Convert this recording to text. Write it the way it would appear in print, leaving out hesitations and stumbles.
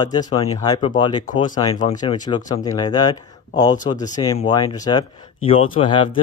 This one, your hyperbolic cosine function, which looks something like that, also the same y-intercept. You also have